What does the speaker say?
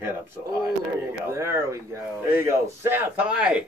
Head up so high. There you go. There we go. There you go. Seth, hi.